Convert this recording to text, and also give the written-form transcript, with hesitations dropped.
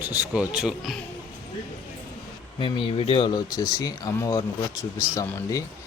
చూసుకోవచ్చు. మేము ఈ వీడియోలో వచ్చేసి అమ్మవారిని కూడా చూపిస్తామండి.